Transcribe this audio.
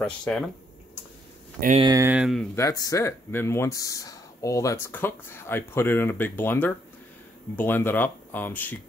Fresh salmon. And that's it. Then once all that's cooked, I put it in a big blender, blend it up. She